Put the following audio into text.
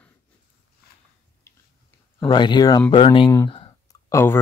Right here I'm burning over.